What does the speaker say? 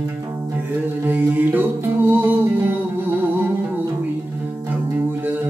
يا ليل طول أو لا.